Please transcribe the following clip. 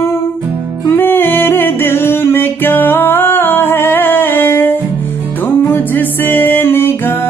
मेरे दिल में क्या है, तो मुझसे निगाह।